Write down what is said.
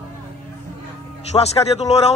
Churrascaria do Lourão.